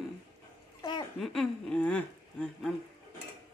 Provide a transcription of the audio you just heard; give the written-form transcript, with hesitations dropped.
Nah, mam.